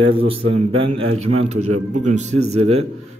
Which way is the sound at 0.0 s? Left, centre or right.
Right.